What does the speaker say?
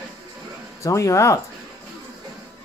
Zone you out.